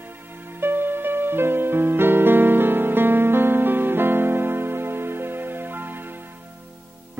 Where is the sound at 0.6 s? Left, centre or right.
Right.